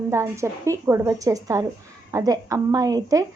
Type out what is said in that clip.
అని చెప్పి గొడవ చేస్తారు. అదే అమ్మాయి అయితే.